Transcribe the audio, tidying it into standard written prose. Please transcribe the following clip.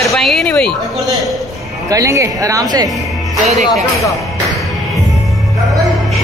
कर पाएंगे कि नहीं भाई? कर लेंगे आराम से, चलो देखते हैं।